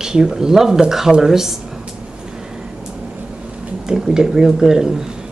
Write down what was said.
Cute. Love the colors. I think we did real good in